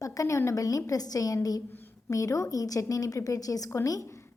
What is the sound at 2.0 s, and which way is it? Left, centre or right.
A woman's voice, left.